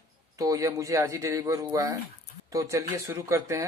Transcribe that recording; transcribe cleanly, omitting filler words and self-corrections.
तो यह मुझे आज ही डिलीवर हुआ है। तो चलिए शुरू करते हैं।